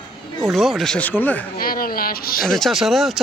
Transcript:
ওটা শেষ করলে? আচ্ছা, চাষারা।